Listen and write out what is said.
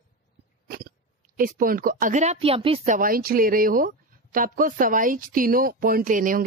इस पॉइंट को। अगर आप यहाँ पे 1.25 इंच ले रहे हो तो आपको 1.25 इंच तीनों पॉइंट लेने होंगे।